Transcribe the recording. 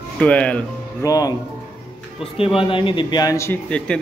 12, wrong. उसके बाद आएंगे दिव्यांशी, देखते हैं।